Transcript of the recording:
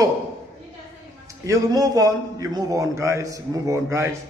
You move on, you move on, guys, you move on, guys.